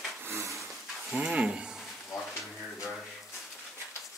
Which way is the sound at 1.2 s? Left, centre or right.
Centre.